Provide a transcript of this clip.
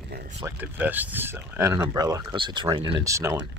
My reflective vest, so, and an umbrella because it's raining and snowing.